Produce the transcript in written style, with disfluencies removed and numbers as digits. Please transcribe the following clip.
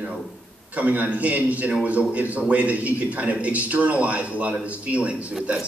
coming unhinged, and it was a way that he could kind of externalize a lot of his feelings with that.